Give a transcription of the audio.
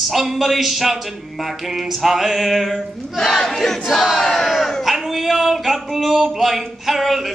Somebody shouted, McIntyre! McIntyre! And we all got blue, blind, paralyzed.